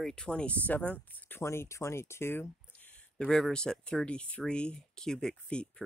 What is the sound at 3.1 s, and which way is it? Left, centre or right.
Speech, centre.